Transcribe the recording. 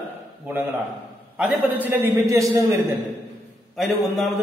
ഗുണങ്ങളാണ്. അതേപോലെ ചില ലിമിറ്റേഷനുകൾ വരുന്നുണ്ട്. അതിൽ ഒന്നാമത്.